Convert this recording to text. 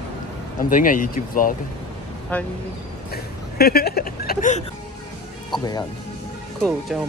I'm doing a YouTube vlog. Hi. Cool. Cool.